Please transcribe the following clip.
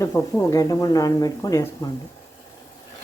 పప్పు ఒక గంట ముందు నానబెట్టుకొని వేసుకోండి.